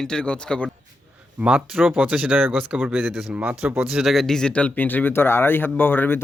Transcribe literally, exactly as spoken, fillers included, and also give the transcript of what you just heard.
প্রিন্টের গজ কাপড় মাত্র পঁচাশি টাকা গজ কাপড় পেয়ে যেতেছেন, মাত্র পঁচাশি টাকা ডিজিটাল প্রিন্টের ভিতর আড়াই হাত বহরের ভিতর।